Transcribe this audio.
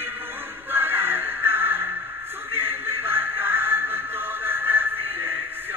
Junto al altar, subiendo y bajando en todas las direcciones.